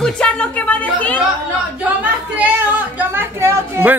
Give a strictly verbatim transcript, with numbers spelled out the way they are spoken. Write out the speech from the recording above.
Escuchar lo que va a decir. Yo, yo, no, yo más creo, yo más creo que... Bueno.